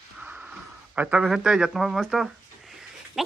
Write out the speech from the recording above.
Ahí está, mi gente, ya tomamos esto.